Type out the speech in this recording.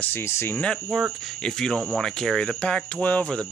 SEC Network, if you don't want to carry the Pac-12 or the